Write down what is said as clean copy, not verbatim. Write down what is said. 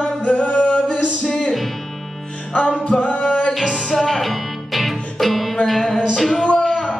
Love is here, I'm by your side. Come as you are.